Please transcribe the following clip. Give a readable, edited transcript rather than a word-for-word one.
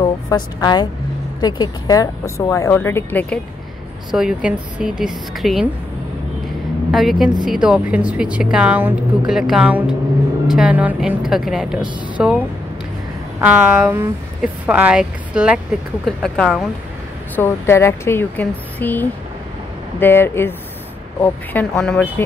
So first I click it here. So I already click it. So you can see this screen. Now you can see the option switch account, Google account, turn on incognito. So if I select the Google account, so directly you can see there is option on number 3.